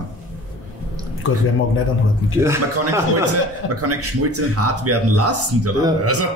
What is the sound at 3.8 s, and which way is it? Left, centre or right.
Speech, right.